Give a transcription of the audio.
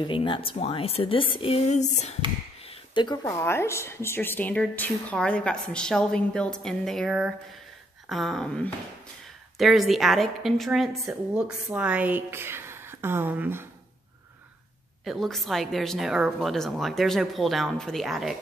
That's why. So this is the garage, just your standard two-car. They've got some shelving built in there. There is the attic entrance. It looks like there's no, or well, it doesn't look like there's no pull down for the attic.